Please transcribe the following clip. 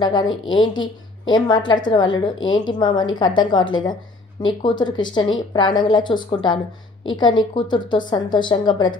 కానీ ఏంటి ఏం మాట్లాడుతున్నావు అల్లుడు? ఏంటి మామ నీకు అర్థం కావట్లేదా? నీ కూతురు కృష్ణని ప్రాణంలా చూసుకుంటాను. ఇక నీ కూతురుతో సంతోషంగా బ్రతుకు.